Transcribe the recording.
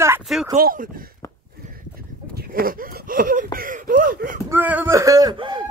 That's too cold.